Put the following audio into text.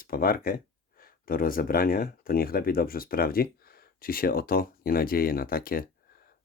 Spawarkę do rozebrania, to niech lepiej dobrze sprawdzi, czy się oto nie nadzieje na takie.